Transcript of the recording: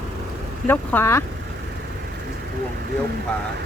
เลี้ยวขวา พวงเลี้ยวขวา